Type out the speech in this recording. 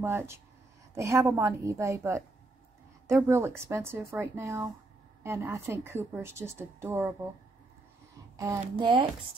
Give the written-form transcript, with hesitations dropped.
Much. They have them on eBay, but they're real expensive right now. And I think Cooper's just adorable. And next